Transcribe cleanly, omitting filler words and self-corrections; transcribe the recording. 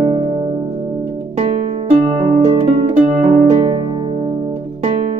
(no speech)